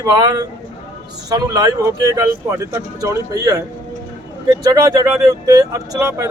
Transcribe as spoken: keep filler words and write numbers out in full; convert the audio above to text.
وار سانوں لائیو ہو کے ایہہ گل تہاڈے تک پہنچاؤنی پئی ہے کہ جگہ جگہ دے اتے اڑچناں پیدا۔